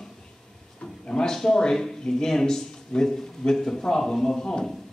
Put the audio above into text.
Now, my story begins with the problem of home.